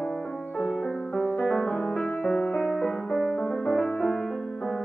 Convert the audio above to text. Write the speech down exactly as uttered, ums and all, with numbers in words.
(no speech)